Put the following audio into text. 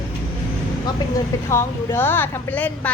ก็เป็นเงินเป็นทองอยู่เด้อ ทำเป็นเล่นไป